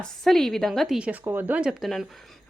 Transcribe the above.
అస్సలు ఈ విధంగా తీసేసుకోవద్దు అని చెప్తున్నాను.